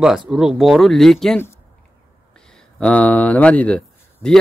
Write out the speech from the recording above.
Bas, urug' boru, lekin nima deydi?